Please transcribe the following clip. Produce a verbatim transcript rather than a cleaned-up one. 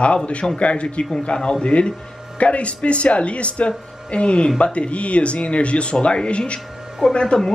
Vou deixar um card aqui com o canal dele. O cara é especialista em baterias, em energia solar, e a gente comenta muito.